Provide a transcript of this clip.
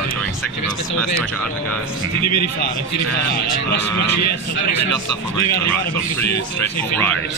Going second was Spell Striker Altergeist. Ti devi rifare, ti rifare. And just stuff for going first, so pretty straightforward. Right.